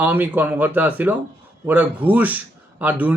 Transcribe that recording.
আওয়ামী কর্মকর্তা ছিল, ওরা ঘুষ আর দুর্নীতি।